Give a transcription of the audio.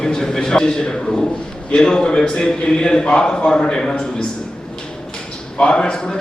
చెప్పేసి చేసేటప్పుడు ఏదో ఒక వెబ్సైట్కి వెళ్ళి అది పాత ఫార్మాట్ ఏమైనా చూపిస్తుంది. ఫార్మాట్స్ కూడా.